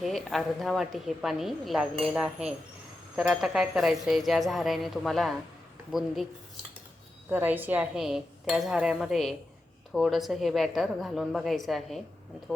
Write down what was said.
हे अर्धा वाटी हे पाणी लागलेलं आहे. तर आता काय करायचं आहे, ज्या झाऱ्याने तुम्हाला बुंदी करायची आहे त्या झाऱ्यामध्ये थोडंसं हे बॅटर घालून बघायचं आहे.